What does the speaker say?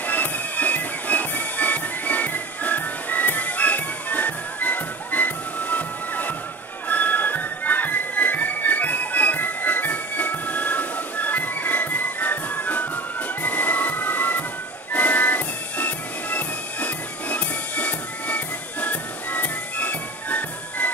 (no speech)